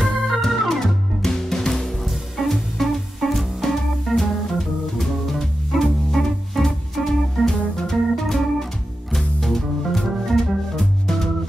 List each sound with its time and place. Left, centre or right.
0.0 s organ: centre
1.2 s music: centre
2.0 s music: centre
7.1 s organ: centre
9.1 s music: centre